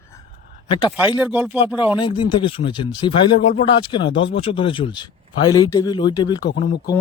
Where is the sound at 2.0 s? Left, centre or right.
Centre.